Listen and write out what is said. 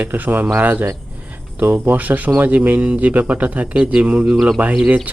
একটা সময় মারা যায়। তো বর্ষার সময় যে মেইন যে ব্যাপারটা থাকে, যে মুরগিগুলো বাইরে।